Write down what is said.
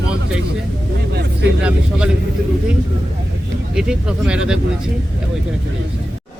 মন চাইছে, সেই জন্য আমি সকালে ঘুম থেকে উঠেই এটাই প্রথম এরাদা করেছি এবং এখানে চলে এসেছি।